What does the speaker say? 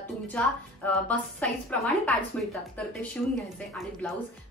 तुमच्या bast size प्रमाणे pads मिळतात, तर ते शिवून घ्यायचे आणि ब्लाऊज.